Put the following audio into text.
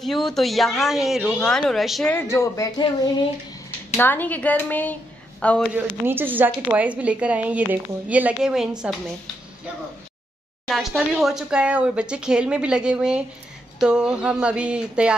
You. तो यहाँ है रूहान और अशर जो बैठे हुए हैं नानी के घर में, और नीचे से जाके टॉयज़ भी लेकर आए हैं। ये देखो, ये लगे हुए हैं इन सब में। नाश्ता भी हो चुका है और बच्चे खेल में भी लगे हुए हैं। तो हम अभी तैयार।